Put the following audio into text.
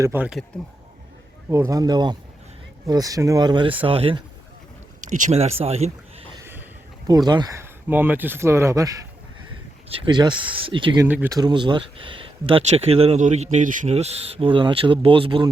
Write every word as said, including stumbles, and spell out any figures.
Park ettim. Buradan devam. Burası şimdi Marmaris sahil. İçmeler sahil. Buradan Muhammed Yusuf'la beraber çıkacağız. İki günlük bir turumuz var. Datça kıyılarına doğru gitmeyi düşünüyoruz. Buradan açılıp Bozburun.